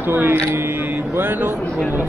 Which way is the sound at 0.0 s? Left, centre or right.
Right.